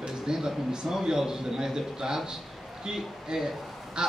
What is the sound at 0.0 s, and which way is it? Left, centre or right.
A man's voice, centre.